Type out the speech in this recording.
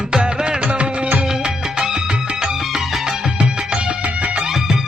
சரணம்.